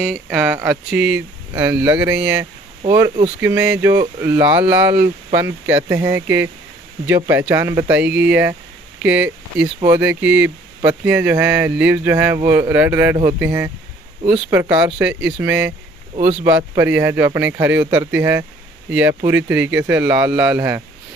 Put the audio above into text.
अच्छी लग रही हैं। और उसके में जो लाल लालपन कहते हैं कि जो पहचान बताई गई है कि इस पौधे की पत्तियां जो हैं, लीव्स जो हैं वो रेड रेड होती हैं, उस प्रकार से इसमें उस बात पर यह जो अपनी खरी उतरती है, यह पूरी तरीके से लाल लाल है।